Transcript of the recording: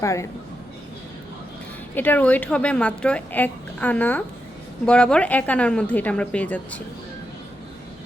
পারেন। এটার ওয়েট হবে মাত্র 1 আনা, বরাবর 1 আনার মধ্যে এটা আমরা পেয়ে যাচ্ছি।